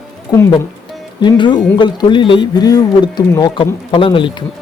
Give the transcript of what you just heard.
கும்பம், இன்று உங்கள் தொழிலை விரிவுபடுத்தும் நோக்கம் பலனளிக்கும்.